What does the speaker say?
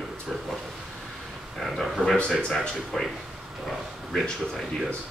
It's worth watching. And her website's actually quite rich with ideas.